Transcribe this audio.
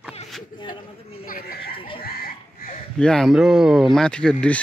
यहाँ हाम्रो माथिको दृश्य।